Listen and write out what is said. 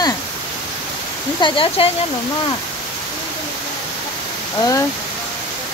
Mình sao cháu chơi nhá mà.